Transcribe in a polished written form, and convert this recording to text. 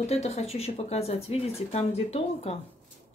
Вот это хочу еще показать. Видите, там, где тонко,